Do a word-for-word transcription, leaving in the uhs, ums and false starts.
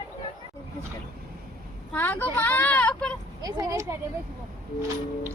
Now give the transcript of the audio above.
হ্যাঁ গো মা, ওখানে এই সাইডে।